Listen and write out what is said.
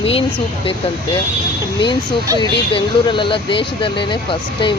ಮೀನು ಸೂಪ್ ಬೇಕಂತೆ. ಮೀನು ಸೂಪ್ ಇಡೀ ಬೆಂಗಳೂರಲ್ಲೆಲ್ಲ, ದೇಶದಲ್ಲೇ ಫಸ್ಟ್ ಟೈಮ್.